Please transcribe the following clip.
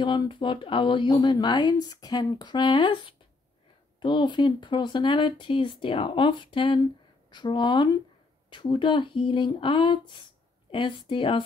Beyond what our human minds can grasp. Dolphin personalities, they are often drawn to the healing arts as they are.